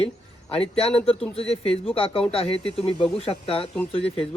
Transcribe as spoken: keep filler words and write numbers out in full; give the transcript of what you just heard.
आणि त्यानंतर तुमचं जे फेसबुक अकाउंट आहे ते तुम्ही बघू शकता. तुमचं जे फेसबुक.